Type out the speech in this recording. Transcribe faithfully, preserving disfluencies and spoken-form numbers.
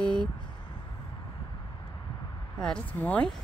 Ja, dat is mooi.